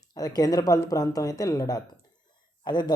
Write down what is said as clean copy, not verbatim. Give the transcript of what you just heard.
అదే కేంద్రపాలిత ప్రాంతం అయితే లడాక్. అదే.